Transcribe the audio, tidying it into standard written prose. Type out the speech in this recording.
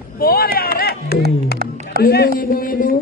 बोल यार। Ilu, ilu, ilu.